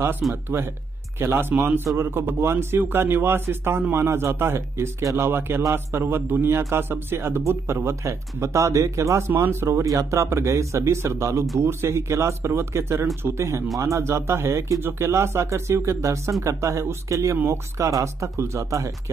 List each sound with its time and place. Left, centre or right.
0.2 s speech: centre
1.2 s a man's voice: right
9.3 s a man's voice: right